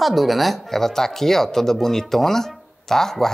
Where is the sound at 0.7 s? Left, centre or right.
Centre.